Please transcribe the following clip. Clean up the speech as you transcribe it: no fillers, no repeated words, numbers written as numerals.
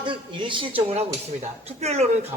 1실점을 하고 있습니다. 투표율로는.